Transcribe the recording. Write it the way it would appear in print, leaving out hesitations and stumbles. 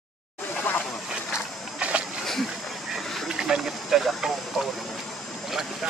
មិនគេចុចអាតូតូ។